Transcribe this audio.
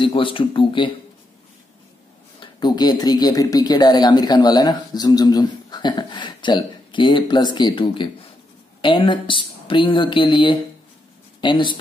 Equals to 2K, 2K, 3K, फिर PK direct Aamir Khan वाला है ना, जुम जुम जुम। चल, K plus K 2K। N spring के लिए, एन।